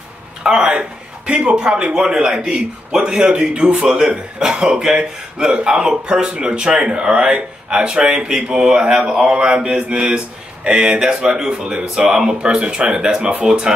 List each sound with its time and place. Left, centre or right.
0.4 s speech: centre